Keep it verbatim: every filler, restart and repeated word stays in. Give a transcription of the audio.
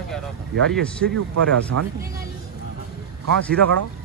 यार ये इससे भी ऊपर है आसान। कहाँ सीधा खड़ा हो?